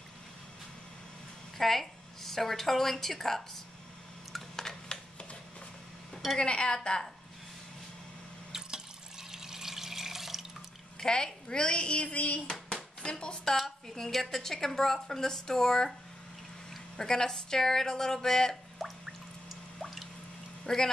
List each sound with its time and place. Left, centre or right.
1.6 s a woman's voice: centre
4.6 s a sound: centre
6.3 s speech: left
8.5 s water: centre
11.0 s speech: centre; by 12.4 s left
13.0 s speech: left
13.6 s a woman's voice: centre
17.0 s a woman's voice: centre
18.8 s drip: centre
20.6 s speech: centre